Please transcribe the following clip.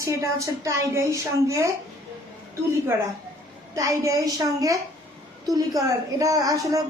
এটা হচ্ছে টাইডাইয়ের সঙ্গে তুলি করা, টাইডাইয়ের সঙ্গে তুলি করার। এটা আসলে।